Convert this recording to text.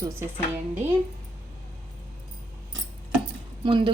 చూసేసేయండి. ముందు.